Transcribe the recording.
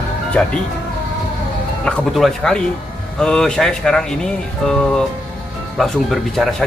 Jadi, nah kebetulan sekali saya sekarang ini langsung berbicara saja.